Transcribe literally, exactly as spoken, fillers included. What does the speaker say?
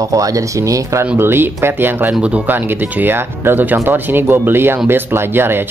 Toko aja di sini, kalian beli pet yang kalian butuhkan gitu cuy ya. Dan untuk contoh di sini gue beli yang base pelajar ya.